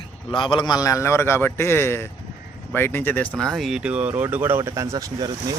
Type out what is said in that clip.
లోపలికి మనల్ని వెళ్ళనివ్వరు కాబట్టి బయట నుంచే తీస్తున్నా. ఇటు రోడ్డు కూడా ఒకటి కన్స్ట్రక్షన్ జరుగుతుంది.